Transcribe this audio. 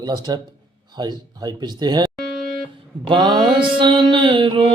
اگلا step high pitch تے ہے۔ باسن۔